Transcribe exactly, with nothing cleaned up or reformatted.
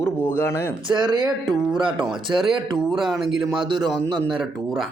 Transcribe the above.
പോവുകയാണ്. ചെറിയ ടൂറാട്ടോ, ചെറിയ ടൂറാണെങ്കിലും അതൊരു ഒന്നൊന്നര ടൂറാ.